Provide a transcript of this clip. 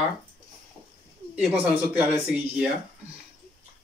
E konsa nou sot travèse rivyè a.